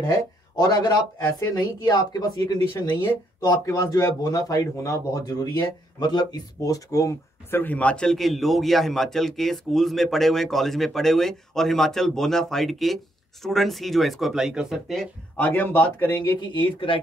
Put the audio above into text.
है। और अगर आप ऐसे नहीं कि आपके पास ये कंडीशन नहीं है तो आपके पास जो है बोनाफाइड होना बहुत जरूरी है। मतलब इस पोस्ट को सिर्फ हिमाचल के लोग या हिमाचल के स्कूल्स में पढ़े हुए, कॉलेज में पढ़े हुए और हिमाचल बोनाफाइड के स्टूडेंट्स ही जो है इसको अप्लाई कर सकते हैं। आगे हम बात करेंगे कि एज।